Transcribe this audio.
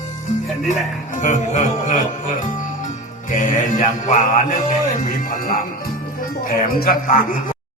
แค่นี้แหละ แกอย่างป๋าเนี่ยแกมีพลัง แถมสตังค์